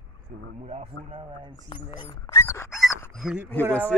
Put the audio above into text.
So mula phone, man, see me. You go see.